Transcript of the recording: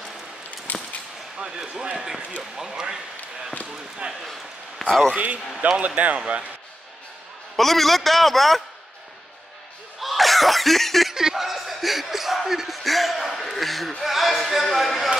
See? Don't look down, bro. But let me look down, bro.